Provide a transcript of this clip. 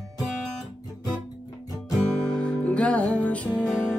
该是。